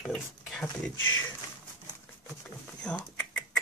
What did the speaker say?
Bit of cabbage. Look, look, yeah.